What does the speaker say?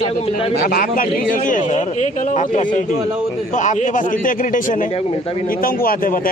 अब आपका टीटीवी है सर, आपका टीटीवी, तो आपके पास कितने एक्रीडेशन है, कितनों को आते बताए?